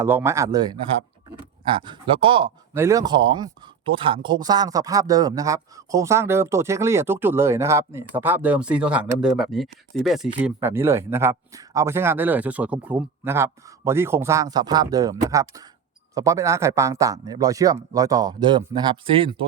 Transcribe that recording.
ลองไม้อัดเลยนะครับ แล้วก็ในเรื่องของตัวถังโครงสร้างสภาพเดิมนะครับ โครงสร้างเดิมตัวเช็คละเอียดทุกจุดเลยนะครับนี่สภาพเดิมซีลตัวถังเดิมๆแบบนี้สีเบจสีครีมแบบนี้เลยนะครับ เอาไปใช้งานได้เลยสวยๆคุ้มๆนะครับบอดี้โครงสร้างสภาพเดิมนะครับสปอตเป็นอาร์คไข่ปางต่างเนี่ยรอยเชื่อมรอยต่อเดิมนะครับซีลตัว